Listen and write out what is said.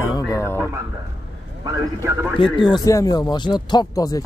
Bor. Petnosi ham yo'q, mashina top toza.